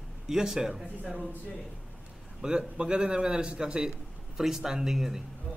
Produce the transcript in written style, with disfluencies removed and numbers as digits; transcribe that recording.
Yes, sir. Kasi sa road siya eh. Maganda dynamic analysis kasi freestanding yun eh.